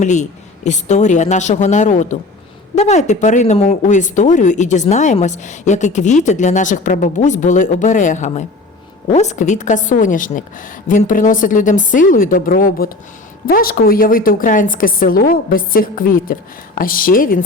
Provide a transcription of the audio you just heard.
Історія нашого народу. Давайте поринемо у історію і дізнаємось, які квіти для наших прабабусь були оберегами. Ось квітка соняшник. Він приносить людям силу і добробут. Важко уявити українське село без цих квітів. А ще він